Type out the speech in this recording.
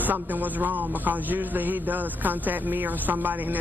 Something was wrong because usually he does contact me or somebody in